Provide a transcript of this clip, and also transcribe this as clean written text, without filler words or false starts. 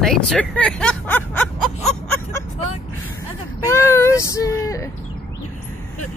Nature. Fuck? That's a big Oh, shit.